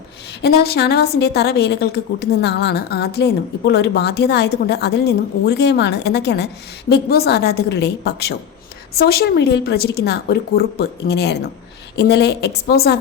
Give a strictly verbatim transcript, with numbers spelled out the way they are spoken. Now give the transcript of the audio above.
എന്നാൽ ഷാനവാസിന്റെ തറവേലകൾക്ക് കൂട്ടുനിന്ന ആളാണ് ആദിലയെന്നും ഇപ്പോൾ ഒരു ബാധ്യത ആയതുകൊണ്ട് അതിൽ നിന്നും ഊരുകയുമാണ് എന്നൊക്കെയാണ് ബിഗ് ബോസ് ആരാധകരുടെ പക്ഷവും. സോഷ്യൽ മീഡിയയിൽ പ്രചരിക്കുന്ന ഒരു കുറിപ്പ് ഇങ്ങനെയായിരുന്നു. ഇന്നലെ എക്സ്പോസ്.